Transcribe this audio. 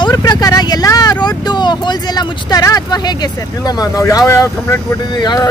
ಅವ್ರ ಪ್ರಕಾರ ಎಲ್ಲಾ ರೋಡ್ದು ಹೋಲ್ಸ್ ಎಲ್ಲ ಮುಚ್ತಾರಾ ಅಥವಾ ಹೇಗೆ ಸರ್? ಇಲ್ಲಮ್ಮ, ನಾವು ಯಾವ ಯಾವ ಕಂಪ್ಲೇಂಟ್ ಕೊಟ್ಟಿದ್ದೀವಿ, ಯಾವ.